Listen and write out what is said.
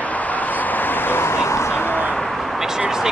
Make sure you just take